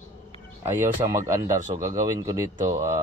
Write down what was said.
Ayaw siyang mag-andar. So gagawin ko dito,